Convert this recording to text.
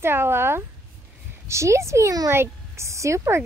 Stella. She's being like super.